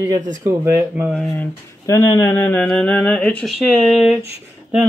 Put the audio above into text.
You got this cool Batman. Da-na-na-na-na-na-na. It's a Stitch.